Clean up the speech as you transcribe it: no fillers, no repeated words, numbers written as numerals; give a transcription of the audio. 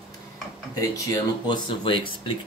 Deci nu pot să vă explic.